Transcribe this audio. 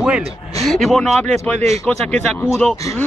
Huele. Y vos no hables pues de cosas que sacudo.